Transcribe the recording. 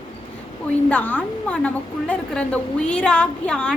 இப்போ இந்த ஆன்மா நமக்குள்ள இருக்கிற அந்த உயிராகிய.